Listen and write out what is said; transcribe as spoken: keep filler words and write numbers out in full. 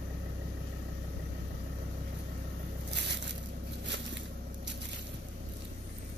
(no speech)